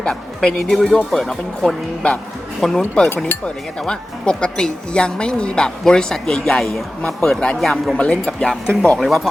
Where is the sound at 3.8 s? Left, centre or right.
Centre.